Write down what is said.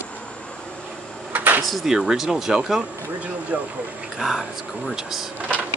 This is the original Gelcoat? Original Gelcoat. God, it's gorgeous.